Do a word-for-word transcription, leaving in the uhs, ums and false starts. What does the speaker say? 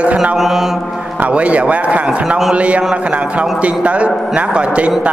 ក្នុងអវយវៈខាងក្នុងលៀងនៅខាងក្នុងជីងទៅណាក៏ចេញ។